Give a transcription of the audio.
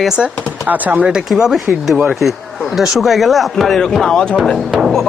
গেছে। আচ্ছা, আমরা এটা কিভাবে হিট দেবো আর কি, এটা শুকায় গেলে আপনার এরকম আওয়াজ হবে।